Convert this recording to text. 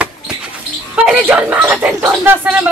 पहले जोन मांगत हन तो दस।